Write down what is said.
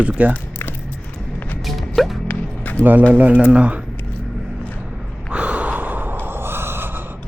줄게. 라라라라라.